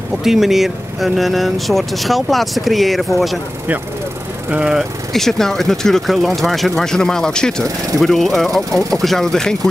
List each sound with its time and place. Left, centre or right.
0.2 s speech: centre
4.5 s speech: centre
5.1 s speech: centre